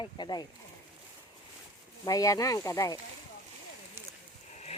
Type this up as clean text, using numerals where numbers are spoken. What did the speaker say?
ก็ได้ ใบยานางก็ได้